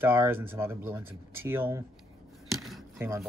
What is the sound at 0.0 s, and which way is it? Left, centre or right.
Speech, centre.